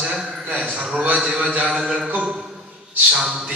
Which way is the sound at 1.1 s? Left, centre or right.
Right.